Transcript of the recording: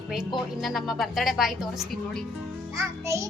ಬೇಕು. ಇನ್ನ ನಮ್ಮ ಬರ್ತಡೇ ಬಾಯಿ ತೋರಿಸ್ತೀನಿ ನೋಡಿ.